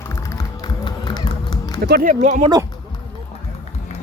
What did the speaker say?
แล้วก็เทพหลวงหมดดู